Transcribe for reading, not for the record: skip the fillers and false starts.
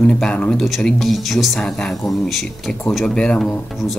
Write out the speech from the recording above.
برنامه دچار گیجی و سردرگمی می‌شید که کجا برم و روزا.